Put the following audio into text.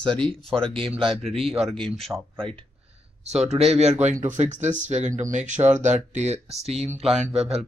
For a game library or a game shop, right? So today we are going to fix this. We are going to make sure that the Steam client WebHelper